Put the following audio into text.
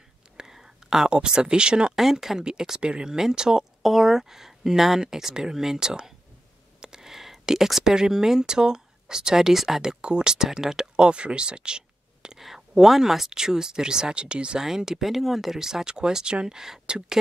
Are observational and can be experimental or non-experimental. The experimental studies are the gold standard of research. One must choose the research design depending on the research question to get.